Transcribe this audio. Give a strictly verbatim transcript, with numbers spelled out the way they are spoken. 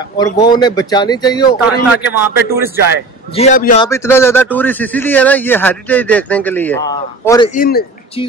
और वो उन्हें बचानी चाहिए और ताकि वहाँ पे टूरिस्ट जाए। जी अब यहाँ पे इतना ज्यादा टूरिस्ट इसीलिए है ना, ये हेरिटेज देखने के लिए। हाँ। और इन चीज।